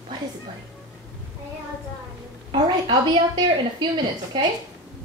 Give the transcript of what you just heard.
What is it, buddy? All right, I'll be out there in a few minutes, okay?